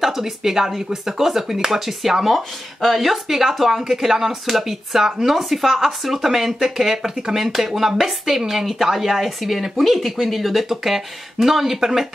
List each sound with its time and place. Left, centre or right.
0.0 s speech: centre